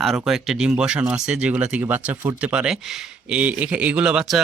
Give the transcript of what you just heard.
আরও কয়েকটা ডিম বসানো আছে যেগুলো থেকে বাচ্চা ফুটতে পারে। এগুলো বাচ্চা।